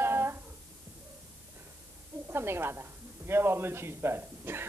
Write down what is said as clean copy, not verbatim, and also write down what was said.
Something or other. The Girl on Lynchie's Bed.